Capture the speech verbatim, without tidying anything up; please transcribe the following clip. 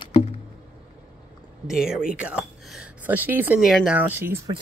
There we go. So she's in there now. She's